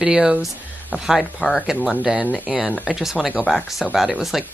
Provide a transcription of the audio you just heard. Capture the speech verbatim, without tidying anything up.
Videos of Hyde Park in London, and I just want to go back so bad. It was like